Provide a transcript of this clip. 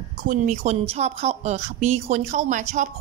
คุณมีคนชอบเข้ามีคนเข้ามาชอบ